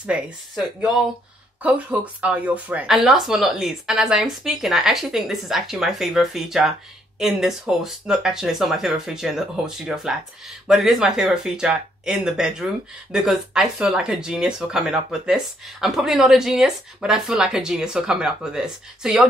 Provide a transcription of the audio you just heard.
Space. So your coat hooks are your friend. And last but not least, and as I am speaking, I actually think this is actually my favorite feature in this whole, no, actually it's not my favorite feature in the whole studio flat, but it is my favorite feature in the bedroom because I feel like a genius for coming up with this. I'm probably not a genius, but I feel like a genius for coming up with this. So your